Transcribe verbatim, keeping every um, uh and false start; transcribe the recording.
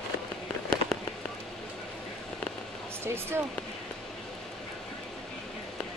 Stay still.